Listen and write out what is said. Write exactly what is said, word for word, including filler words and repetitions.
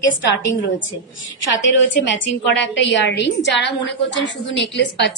Starting রয়েছে। সাথে রয়েছে ম্যাচিং করা একটা ইয়াররিং। যারা মনে করছেন শুধু নেকলেস পাচ্ছেন।